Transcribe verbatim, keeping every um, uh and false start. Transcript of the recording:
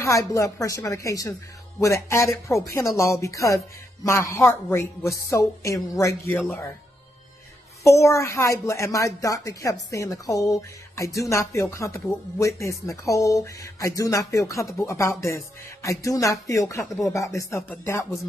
High blood pressure medications with an added propranolol because my heart rate was so irregular. Four high blood, and my doctor kept saying, Nicole, I do not feel comfortable with this. Nicole, I do not feel comfortable about this. I do not feel comfortable about this stuff, but that was